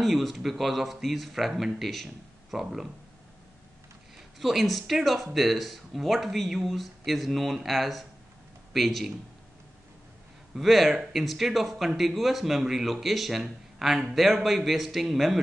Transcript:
Unused because of these fragmentation problem. So instead of this, what we use is known as paging, where instead of contiguous memory location and thereby wasting memory.